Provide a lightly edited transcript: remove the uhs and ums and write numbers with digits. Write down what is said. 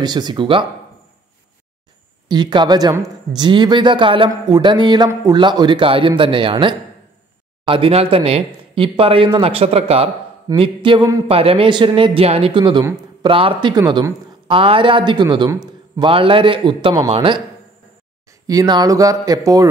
വിശ്വസിക്കുക. ഈ കവചം ജീവിതകാലം ഉടനീളം ഉള്ള ഒരു കാര്യം തന്നെയാണ്. അതിനാൽ തന്നെ ഈ പറയുന്ന നക്ഷത്രക്കാർ നിത്യവും പരമേശ്വരനെ ധ്യാനിക്കുന്നതും പ്രാർത്ഥിക്കുന്നതും ആരാധിക്കുന്നതും വളരെ ഉത്തമമാണ്. ഈ നാളുകാർ എപ്പോഴും